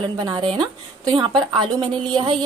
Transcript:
बना रहे हैं ना, तो यहाँ पर आलू मैंने लिया है। ये।